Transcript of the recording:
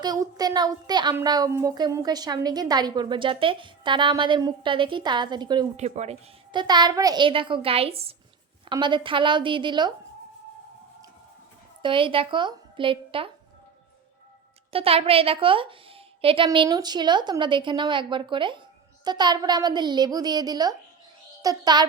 উঠতে না উঠতে আমরা মুখের সামনে গিয়ে দাঁড়িয়ে পড়বো, যাতে তারা আমাদের মুখটা দেখেই তাড়াতাড়ি করে উঠে পড়ে। তো তারপরে এই দেখো গাইস, আমাদের থালাও দিয়ে দিল। তো এই দেখো প্লেটটা। তো তারপরে এই দেখো এটা মেনু ছিল, তোমরা দেখে নাও একবার করে। তো তারপরে আমাদের লেবু দিয়ে দিল। তো তার।